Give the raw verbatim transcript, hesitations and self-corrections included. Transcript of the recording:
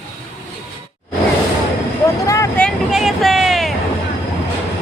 বন্ধুরা, ট্রেন ঢুকে গেছে।